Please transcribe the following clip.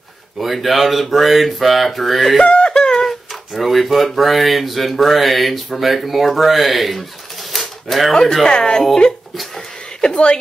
Going down to the brain factory, where we put brains in brains for making more brains. There we go. Dad. It's like